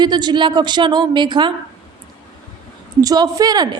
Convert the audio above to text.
જિલ્લા કક્ષાનો mega job fair અને